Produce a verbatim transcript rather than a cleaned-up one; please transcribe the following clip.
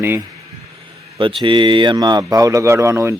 પછી એમાં ભાવ લગાડવાનો હોય.